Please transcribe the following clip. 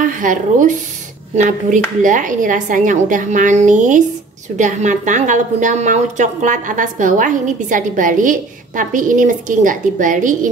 Harus naburi gula. Ini rasanya udah manis, sudah matang. Kalau Bunda mau coklat atas bawah ini bisa dibalik, tapi ini meski nggak dibalik.